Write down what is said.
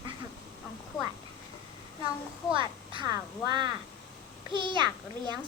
น้องขวด น้องขวดถามว่า พี่อยากเลี้ยง